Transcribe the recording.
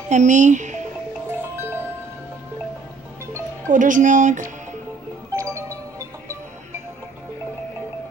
And me. Oh, there's milk.